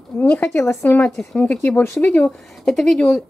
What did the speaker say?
Не хотела снимать никакие больше видео. Это видео